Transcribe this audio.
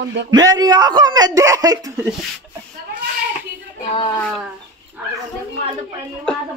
मेरी आंखों में देख। हाँ।